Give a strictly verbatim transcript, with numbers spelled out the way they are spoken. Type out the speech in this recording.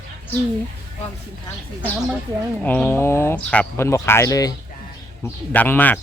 อืม ถามบางเสียง อ๋อครับเพิ่นบ่ขายเลย ดังมาก